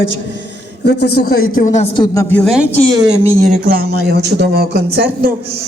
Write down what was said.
Ви послухаєте у нас тут на бюветі міні-реклама його чудового концерту.